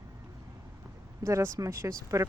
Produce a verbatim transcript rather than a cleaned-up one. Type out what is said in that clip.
Зараз ми щось пере.